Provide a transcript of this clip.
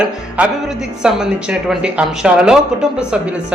అభివృద్ధికి సంబంధించినటువంటి అంశాలలో కుటుంబ సభ్యుల